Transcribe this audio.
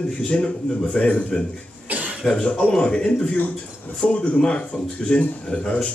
Gezinnen op nummer 25. We hebben ze allemaal geïnterviewd, een foto gemaakt van het gezin en het huis.